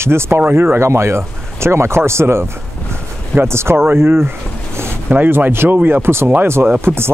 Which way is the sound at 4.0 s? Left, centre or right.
Right.